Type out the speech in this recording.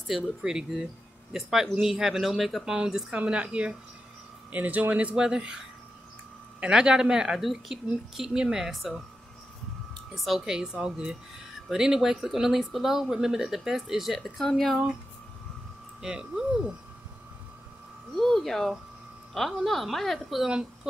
Still look pretty good, despite with me having no makeup on, just coming out here and enjoying this weather. And I got a mask. I do keep me a mask, so it's okay. It's all good. But anyway, click on the links below. Remember that the best is yet to come, y'all. And woo, woo, y'all. I don't know. I might have to put